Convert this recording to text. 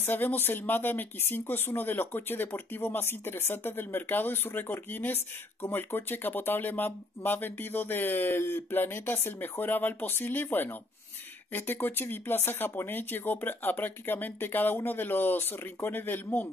Sabemos, el Mazda MX-5 es uno de los coches deportivos más interesantes del mercado y su récord Guinness como el coche descapotable más vendido del planeta es el mejor aval posible. Y bueno, este coche biplaza japonés llegó a prácticamente cada uno de los rincones del mundo.